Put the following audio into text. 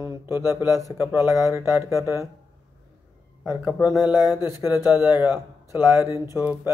तोता पिला से कपड़ा लगा कर टाइट कर रहे हैं। और कपड़ा नहीं लगाए तो स्क्रैच आ जाएगा। चलाए रिंच हो।